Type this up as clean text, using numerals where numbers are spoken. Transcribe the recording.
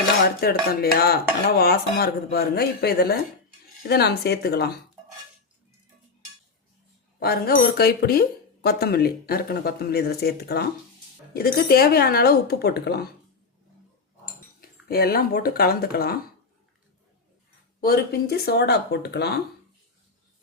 எல்லாம் வறுத்து எடுத்தோம் இல்லையா, நல்லா வாசமாக இருக்குது பாருங்கள். இப்போ இதை நாம் சேர்த்துக்கலாம். பாருங்கள், ஒரு கைப்பிடி கொத்தமல்லி, நறுக்கின கொத்தமல்லி இதில் சேர்த்துக்கலாம். இதுக்கு தேவையான அளவு உப்பு போட்டுக்கலாம். எல்லாம் போட்டு கலந்துக்கலாம். ஒரு பிஞ்சு சோடா போட்டுக்கலாம்.